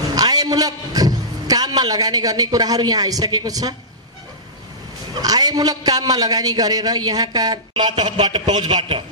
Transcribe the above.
आयमूलक काममा लगानी गर्ने कुराहरू यहाँ आइसकेको छ। आयमूलक काममा लगानी गरेर यहाँका मातहतबाट पहुँचबाट।